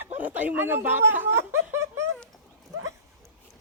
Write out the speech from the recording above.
Para tayong mga bata.